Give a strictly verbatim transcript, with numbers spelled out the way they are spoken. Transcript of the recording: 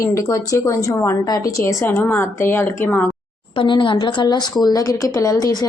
ఇంటికి వచ్చి కొంచెం వంట అటు చేశాను మా అత్తయ్య వాళ్ళకి. మా పన్నెండు గంటలకల్లా స్కూల్ దగ్గరికి పిల్లలు తీసే.